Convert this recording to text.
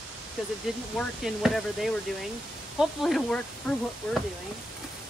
Because it didn't work in whatever they were doing. Hopefully it'll work for what we're doing.